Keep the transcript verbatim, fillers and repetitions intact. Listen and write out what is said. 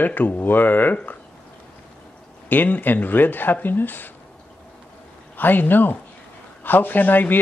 To work in and with happiness? I know. How can I be